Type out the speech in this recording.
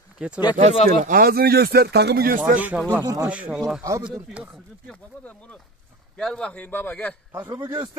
Getir Rastgele. Getir baba. Ağzını göster, takımı göster. Maşallah, Dur, dur, dur. maşallah. Dur, abi dur. Yok, sıkıntı yok baba, ben bunu. Gel bakayım baba gel. Takımı göster.